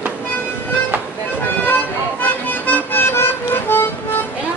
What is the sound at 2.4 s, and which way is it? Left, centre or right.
Music, left.